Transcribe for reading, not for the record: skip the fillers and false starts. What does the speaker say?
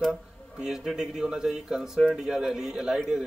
का PhD degree होना चाहिए कंसर्न या एलाइड या।